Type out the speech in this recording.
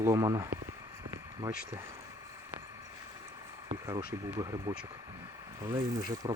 Ломана. Бачите? І хороший був би грибочок. Але він вже.